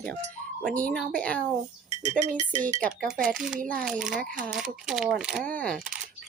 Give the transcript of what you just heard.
เดี๋ยววันนี้น้องไปเอาวิตามินซีกับกาแฟที่วิไลนะคะทุกคน